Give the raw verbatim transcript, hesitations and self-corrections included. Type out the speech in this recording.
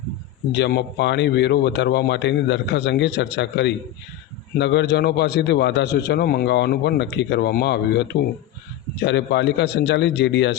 જેમાં પાણી વેરો વધારવા માટેની દરખાસ્ત અંગે ચર્ચા કરી નગરજનો પાસેથી વાંધા સૂચનો મંગાવવાનું પણ નક્કી કરવામાં આવ્યું હતું. જ્યારે પાલિકા સંચાલિત જેડી.